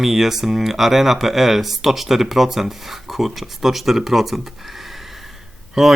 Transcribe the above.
Jest Arena.pl 104%. Kurczę, 104%. Oj.